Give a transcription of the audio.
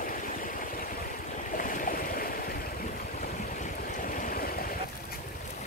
(no speech)